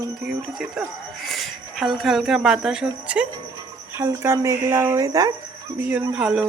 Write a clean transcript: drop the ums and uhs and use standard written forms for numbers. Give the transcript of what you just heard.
ঘুম থেকে উঠেছি তো হালকা হালকা বাতাস হচ্ছে, হালকা মেঘলা ওয়েদার, ভীষণ ভালো।